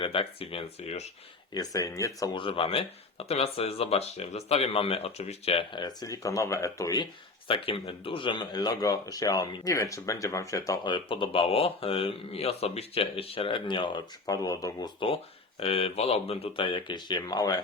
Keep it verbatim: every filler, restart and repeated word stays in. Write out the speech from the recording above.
Redakcji, więc już jest nieco używany. Natomiast zobaczcie, w zestawie mamy oczywiście silikonowe etui z takim dużym logo Xiaomi. Nie wiem, czy będzie Wam się to podobało. Mi osobiście średnio przypadło do gustu. Wolałbym tutaj jakieś małe.